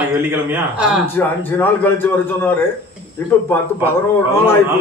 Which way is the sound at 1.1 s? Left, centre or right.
Centre.